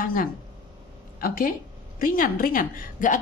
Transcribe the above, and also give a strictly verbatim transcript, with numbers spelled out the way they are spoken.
Oke? Ringan, ringan. Nggak ada.